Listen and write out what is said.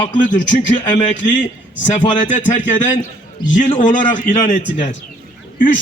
Haklıdır. Çünkü emekliyi sefalete terk eden yıl olarak ilan ettiler. 3.